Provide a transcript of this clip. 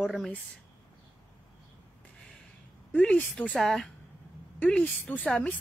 Vormis. Ülistuse, mis.